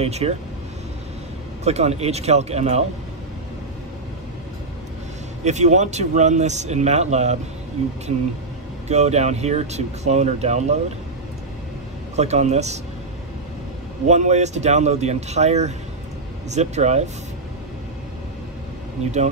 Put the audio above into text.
Page here. Click on HCalcML. If you want to run this in MATLAB, you can go down here to clone or download. Click on this. One way is to download the entire zip drive. You don't